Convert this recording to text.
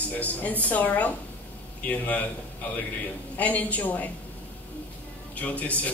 In sorrow y en la alegría. And in joy. Yo te